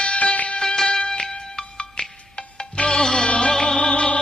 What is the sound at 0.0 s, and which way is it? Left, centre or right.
Music, left.